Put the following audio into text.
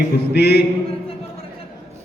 कुस्ती.